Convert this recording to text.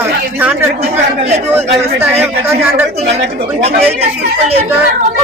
ध्यान रखते हैं, उनकी जो व्यवस्था है उसका ध्यान रखते हैं, उनकी हेल्थ इश्यूज को लेकर।